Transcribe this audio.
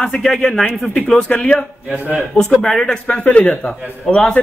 से क्या किया, 950 क्लोज कर लिया, उसको bad debt expense पे ले जाता और वहां से।